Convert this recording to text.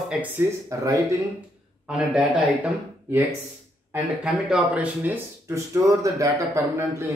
X is writing on a data item X, and commit operation is to store the data permanently.